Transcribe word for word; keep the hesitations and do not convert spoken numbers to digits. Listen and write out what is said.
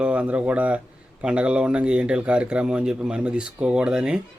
అందరూ కూడా పండగల్లో ఉండగా ఏంటి కార్యక్రమం అని చెప్పి మనమే తీసుకోకూడదని.